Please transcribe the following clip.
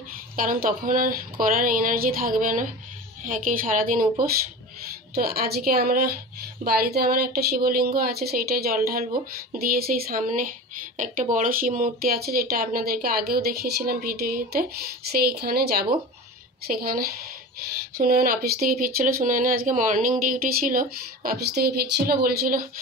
কারণ তখন আর করার এনার্জি থাকবে না, একে সারাদিন উপোস। তো আজকে আমরা বাড়িতে আমার একটা শিবলিঙ্গ আছে, সেইটাই জল ঢালবো। দিয়ে সেই সামনে একটা বড় শিব মূর্তি আছে, যেটা আপনাদেরকে আগেও দেখিয়েছিলাম ভিডিওতে, সেইখানে যাব। সেখানে সুনয়ন অফিস থেকে ফিরছিল, সুনয়নের আজকে মর্নিং ডিউটি ছিল, অফিস থেকে ফিরছিল, বলছিল।